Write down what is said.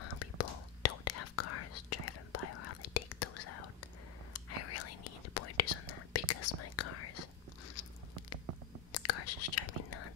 How people don't have cars driving by or how they take those out. I really need pointers on that because my cars, the cars just drive me nuts.